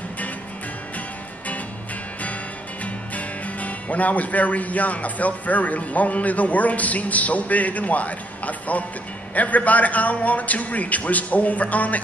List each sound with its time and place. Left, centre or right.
2.8 s a man's voice: left